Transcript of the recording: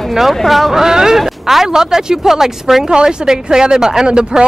No problem. I love that you put like spring colors together and the pearl.